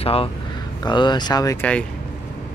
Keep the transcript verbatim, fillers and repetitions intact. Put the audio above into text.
Sau cỡ sáu mươi cây.